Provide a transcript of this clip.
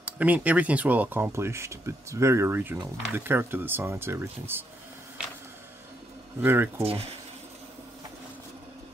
I mean, everything's well accomplished, but it's very original. The character designs, everything's very cool.